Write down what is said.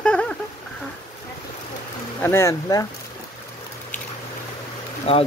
Ano yan? Na? Oh,